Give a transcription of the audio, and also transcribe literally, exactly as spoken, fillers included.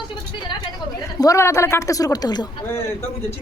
ভোরবেলা তাহলে কাটতে শুরু করতে হতো।